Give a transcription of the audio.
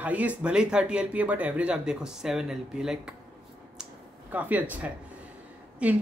Highest भले ही 30 LPA, but average आप देखो 7 LPA, like काफ़ी अच्छा है।